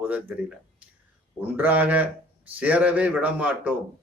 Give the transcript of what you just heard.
போதோ தெரியல. ஒன்றாக சேரவே விடமாட்டோம்.